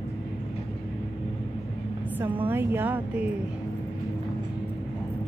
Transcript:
Sa mga yate.